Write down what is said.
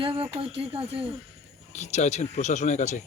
হবে কই ঠিক আছে। কি চাইছেন প্রশাসনের কাছে?